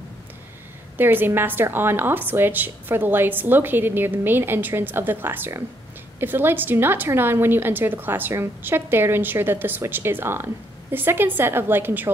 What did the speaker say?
There is a master on-off switch for the lights located near the main entrance of the classroom. If the lights do not turn on when you enter the classroom, check there to ensure that the switch is on. The second set of light control